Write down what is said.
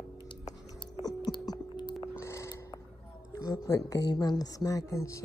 I'm gonna put Gabe on the smacking.